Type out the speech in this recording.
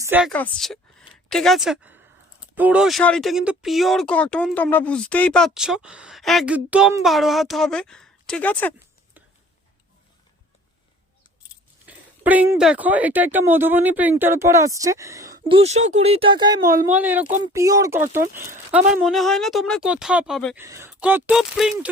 এক আসছে, ঠিক আছে? পুরো শাড়িটা কিন্তু পিওর কটন, তোমরা বুঝতেই পারছো, একদম 12 হাত হবে, ঠিক আছে? প্রিন্ট দেখো, এটা একটা মধুবনী প্রিন্টের উপর আসছে। 220 টাকায় মলমল এরকম পিওর কটন আমার মনে হয় না তোমরা কোথাও পাবে। কত প্রিন্ট।